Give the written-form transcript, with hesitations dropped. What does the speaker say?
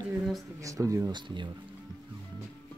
90 евро. 190 евро.